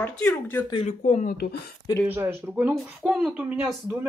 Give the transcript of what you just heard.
Квартиру где-то или комнату переезжаешь в другую. Ну, в комнату меня с двумя.